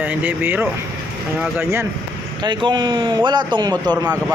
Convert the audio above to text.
Hindi biro. Mga ganyan. Kaya kung wala tong motor mga.